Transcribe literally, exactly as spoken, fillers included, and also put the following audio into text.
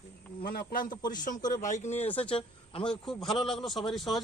মানে অক্লান্ত পরিশ্রম করে বাইক নিয়ে এসেছে। আমাকে খুব ভালো লাগলো সবারই সহজ।